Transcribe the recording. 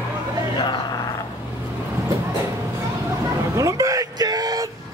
Yeah. We're gonna make it!